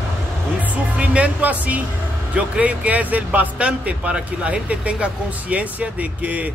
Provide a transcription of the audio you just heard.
Un sufrimiento así, yo creo que es el bastante para que la gente tenga conciencia de que